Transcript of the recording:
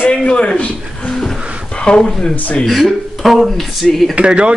English. Potency. Potency. Okay, go.